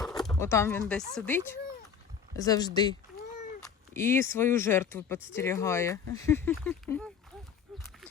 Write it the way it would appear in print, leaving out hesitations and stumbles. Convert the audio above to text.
Отам він десь сидить завжди і свою жертву підстерігає.